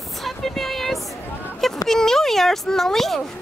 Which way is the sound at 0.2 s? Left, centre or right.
Centre.